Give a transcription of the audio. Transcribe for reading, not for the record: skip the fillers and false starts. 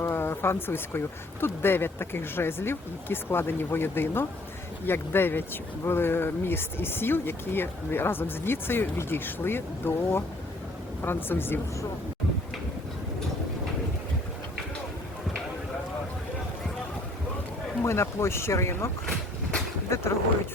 Французькою. Тут 9 таких жезлів, які складені воєдино, як 9 міст і сіл, які разом з Ніцею відійшли до французів. Ми на площі Ринок, де торгують.